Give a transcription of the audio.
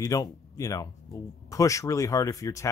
You don't, push really hard if you're